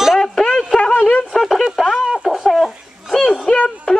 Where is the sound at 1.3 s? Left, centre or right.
Centre.